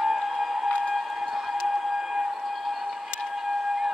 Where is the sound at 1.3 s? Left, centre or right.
Centre.